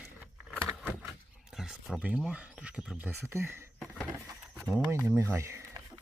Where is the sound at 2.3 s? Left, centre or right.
Centre.